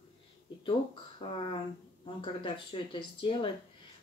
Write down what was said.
Итог, он когда все это сделает,